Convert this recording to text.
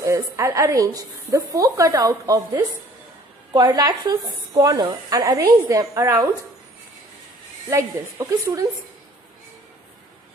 Is I'll arrange the four cutout of this quadrilateral corner and arrange them around like this. Okay students.